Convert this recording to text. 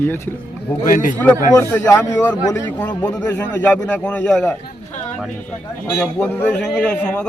স্কুলে পড়তে যে আমি ওর বলি কোনো বন্ধুদের সঙ্গে যাবি না কোনো জায়গায়, বন্ধুদের সঙ্গে সমাধান।